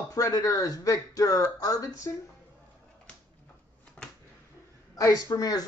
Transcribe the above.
Predators, Viktor Arvidsson. Ice Premier's